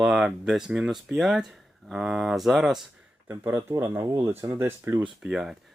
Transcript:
Десь мінус 5, а зараз температура на вулиці, ну, десь плюс 5.